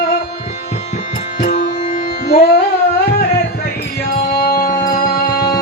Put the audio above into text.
मोरे सैया.